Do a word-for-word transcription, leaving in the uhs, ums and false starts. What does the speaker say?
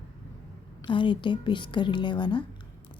આ રીતે પીસ કરી લેવાના.